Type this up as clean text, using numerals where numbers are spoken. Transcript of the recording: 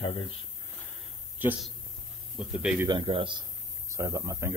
Coverage just with the baby bentgrass. Sorry about my finger.